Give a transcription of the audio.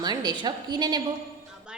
এসব কিনে নেব। আবার।